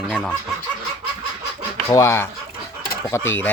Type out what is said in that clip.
แน่นอนครับ เพราะว่า ปกติแล้ว